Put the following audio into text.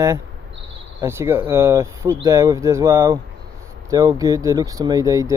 And she got food there with it as well. They're all good. They looks to me they